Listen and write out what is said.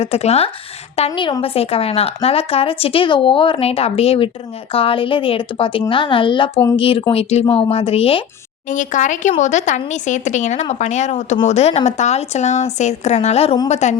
எடுத்துக்கலாம். தண்ணி ரொம்ப சேர்க்க வேணாம். நல்லா கரைச்சிட்டு இதை ஓவர் நைட் அப்படியே விட்டுருங்க. காலையில் இதை எடுத்து பார்த்திங்கன்னா நல்லா பொங்கி இருக்கும் இட்லி மாவு மாதிரியே. நீங்கள் கரைக்கும் போது தண்ணி சேர்த்துட்டிங்கன்னா நம்ம பணியாரம் ஊற்றும் போது நம்ம தாளிச்செல்லாம் சேர்க்குறனால ரொம்ப தண்ணி.